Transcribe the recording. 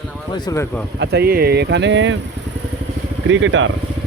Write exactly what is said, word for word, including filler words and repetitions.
আচ্ছা, ইয়ে এখানে ক্রিকেটার।